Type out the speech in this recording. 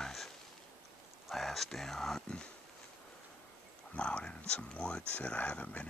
Last day of hunting. I'm out in some woods that I haven't been